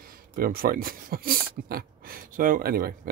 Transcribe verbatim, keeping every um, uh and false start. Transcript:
But I'm frightened it might snap. So anyway.